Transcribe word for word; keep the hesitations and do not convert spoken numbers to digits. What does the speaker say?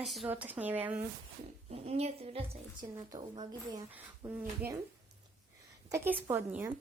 Złotych, nie wiem. Nie zwracajcie na to uwagi, bo ja nie wiem. Takie spodnie.